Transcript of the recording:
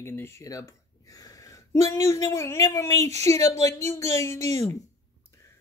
Making this shit up. The News Network never made shit up like you guys do.